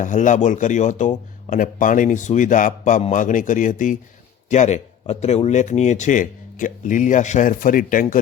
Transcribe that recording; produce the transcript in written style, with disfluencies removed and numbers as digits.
હલ્લાબોલ કર્યો હતો અને પાણીની સુવિધા આપવા માગણી કરી હતી. ત્યારે અત્રે ઉલ્લેખનીય છે કે લીલિયા શહેર ફરી ટેન્કર.